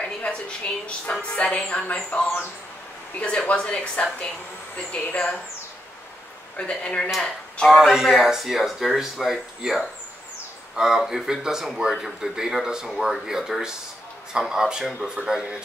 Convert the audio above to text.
And you had to change some setting on my phone because it wasn't accepting the data or the internet. Do you remember? Yes. There's like, yeah. If it doesn't work, if the data doesn't work, yeah, there's some option, but for that you need